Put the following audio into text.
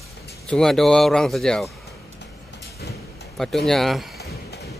Cuma dua orang saja. Patutnya.